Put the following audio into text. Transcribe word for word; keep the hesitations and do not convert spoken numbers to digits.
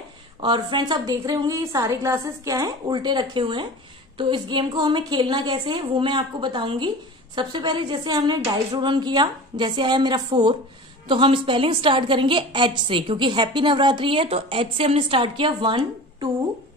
और फ्रेंड्स, आप देख रहे होंगे ये सारे ग्लासेस क्या है, उल्टे रखे हुए हैं। तो इस गेम को हमें खेलना कैसे है वो मैं आपको बताऊंगी। सबसे पहले जैसे हमने dice roll on किया, जैसे आया मेरा फोर, तो हम स्पेलिंग स्टार्ट करेंगे एच से, क्योंकि हैप्पी नवरात्रि है तो एच से हमने स्टार्ट किया। One two.